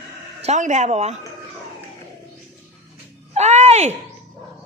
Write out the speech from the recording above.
ช่องอีแพรบอกวะ เอ้ย